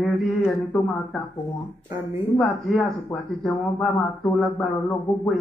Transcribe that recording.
Rí ẹni tó máa takò wọn. Àmín. Nígbà tí àsìkò àtijẹ wọn bá máa tó, lágbára Ọlọ́run, gbogbo.